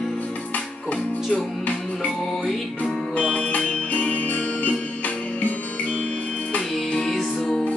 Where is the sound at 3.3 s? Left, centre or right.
Left.